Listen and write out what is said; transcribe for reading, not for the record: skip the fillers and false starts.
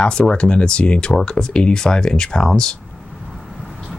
Half the recommended seating torque of 85 inch-pounds.